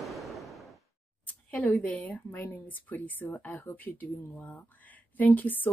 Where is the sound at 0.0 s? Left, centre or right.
Centre.